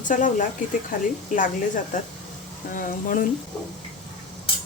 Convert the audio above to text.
लावला की ते खाली लागले जातात, म्हणून.